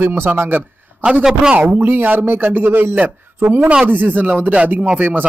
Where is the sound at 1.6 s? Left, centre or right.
Right.